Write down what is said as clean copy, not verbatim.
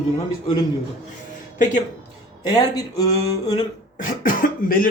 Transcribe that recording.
Duruma biz ölüm diyorduk. Peki eğer bir ölüm